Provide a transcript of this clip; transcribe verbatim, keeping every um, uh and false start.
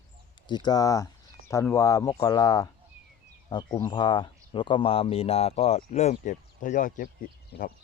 จิกาธันวามกรา อ่ากุมภาแล้วก็มามีนาก็เริ่มเก็บทยอยเก็บนะครับ